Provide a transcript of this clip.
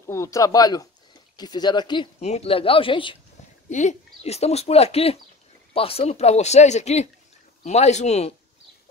O trabalho que fizeram aqui, muito legal, gente. E estamos por aqui, passando para vocês aqui mais um.